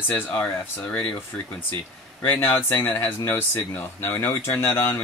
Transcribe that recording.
It says RF, so the radio frequency. Right now it's saying that it has no signal. Now we know we turned that on.